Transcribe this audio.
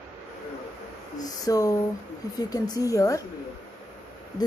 So if you can see here, this